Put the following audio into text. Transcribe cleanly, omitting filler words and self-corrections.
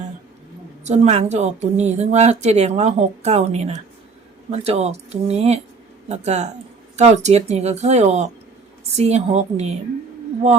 ส่วนมากจะออกตัวนี้ถึงว่าเจ๊แดงว่า69นี่นะ มันจะออกตรงนี้ แล้วก็97นี่ก็เคยออก46นี่บ่